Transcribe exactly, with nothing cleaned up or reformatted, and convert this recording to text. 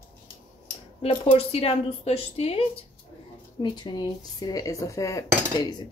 حالا پرسیرم دوست داشتید می‌تونید سیر اضافه بریزید.